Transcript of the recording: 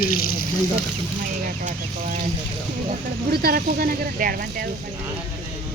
ಬಿಡು, ತರಕ್ ಹೋಗೋಣ. ಬೇಡವಂತೆ.